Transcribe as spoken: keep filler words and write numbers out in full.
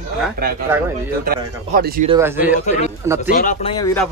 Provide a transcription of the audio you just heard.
ٹریک ٹریک ہو جاندی آ۔ ساڈی سیٹ ویسے انتی۔ سارا اپنا ہی آ ویر۔